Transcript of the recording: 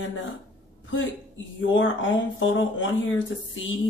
put your own photo on here to see.